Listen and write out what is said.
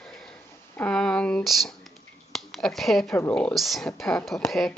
And a paper rose, a purple paper